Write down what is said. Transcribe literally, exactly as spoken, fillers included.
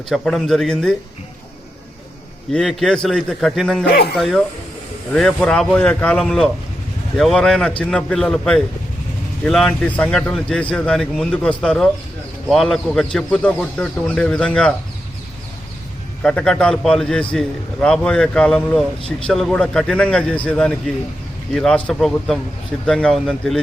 చెప్పడం జరిగింది. ఏ కేసులైతే కఠినంగా ఉంటాయో, రేపు రాబోయే కాలంలో ఎవరైనా చిన్నపిల్లలపై ఇలాంటి సంఘటనలు చేసేదానికి ముందుకు వస్తారో వాళ్లకు ఒక చెప్పుతో కొట్టినట్టు ఉండే విధంగా కటకటాలు పాలు చేసి, రాబోయే కాలంలో శిక్షలు కూడా కఠినంగా చేసేదానికి ఈ రాష్ట్ర ప్రభుత్వం సిద్ధంగా ఉందని తెలియ.